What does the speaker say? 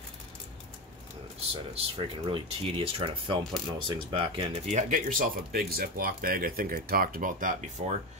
I said it's freaking really tedious trying to film putting those things back in. If you get yourself a big Ziploc bag, I think I talked about that before.